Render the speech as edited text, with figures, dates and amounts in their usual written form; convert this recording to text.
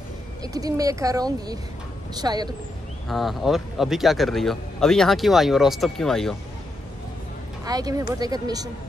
एक दिन मैं ये करूँगी शायद। हाँ, और अभी क्या कर रही हो? अभी यहाँ क्यों आई हो? रोस्तोव क्यों आई हो? I came here for take admission.